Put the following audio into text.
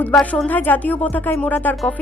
বুধবার সন্ধ্যায় জাতীয় পতাকায় মোড়া তার কফিন।